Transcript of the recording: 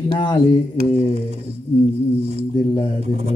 Finale della